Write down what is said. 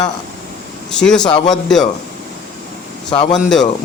क्षीरसावद्य.